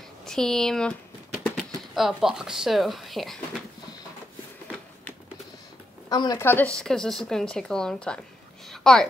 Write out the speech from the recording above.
Team box. So here. I'm gonna cut this because this is gonna take a long time. Alright.